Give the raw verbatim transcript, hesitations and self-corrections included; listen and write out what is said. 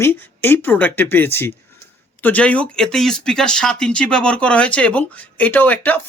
এই প্রোডাক্টে পেয়েছি। তো যাই হোক, এতে স্পিকার সাত ইঞ্চি ব্যবহার করা হয়েছে এবং এটাও একটা।